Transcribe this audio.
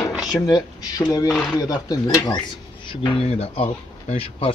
Şimdi şu levyeyi buraya taktığın gibi kalsın. Şu günyeni de al. Ben şu parça.